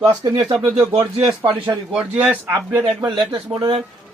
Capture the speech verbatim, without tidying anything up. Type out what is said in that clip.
তো আজকে নিয়ে এসেছি আপনাদের গর্জিয়াস পাটি শাড়ি, গর্জিয়াস আপডেট, একবার লেটেস্ট মডেলের।